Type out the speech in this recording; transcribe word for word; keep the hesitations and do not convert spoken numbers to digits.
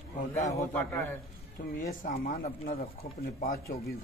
होता नहीं हो पाता है। तुम ये सामान अपना रखो अपने पास चौबीस।